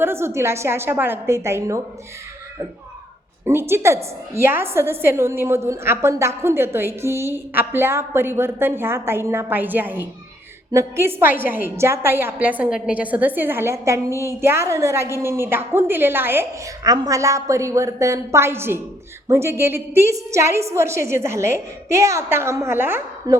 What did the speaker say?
लवकरच होतील अशी आशा बाळगते ताईंनो. निश्चितच या सदस्य नोंदणीमधून आपण दाखवून देतोय की आपल्या परिवर्तन ह्या ताईंना पाहिजे आहे, नक्कीच पाहिजे आहे. ज्या ताई आपल्या संघटनेच्या सदस्य झाल्या त्यांनी त्या रणरागिणींनी दाखवून दिलेलं आहे आम्हाला परिवर्तन पाहिजे. म्हणजे गेली 30-40 वर्षे जे झालंय ते आता आम्हाला नको.